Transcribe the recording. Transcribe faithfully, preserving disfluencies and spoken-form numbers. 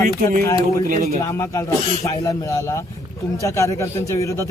तुम्ही ड्रामा काल रात्री पाहायला मिळाला. तुमच्या कार्यकर्त्यांच्या विरोधात.